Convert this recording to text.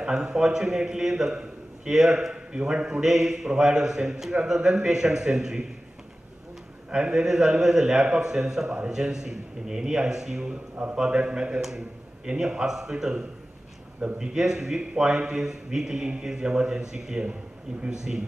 Unfortunately, the care even today is provider-centric rather than patient-centric. And there is always a lack of sense of urgency in any ICU or for that matter in any hospital. The biggest weak point is, weak link is emergency care, if you see.